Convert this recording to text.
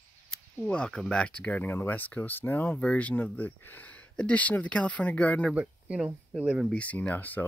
Welcome back to Gardening on the West Coast now, version of the edition of the California Gardener, but you know, we live in BC now, so.